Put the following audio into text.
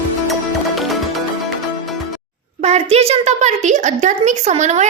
Bharatiya Janata party आध्यात्मिक समन्वय.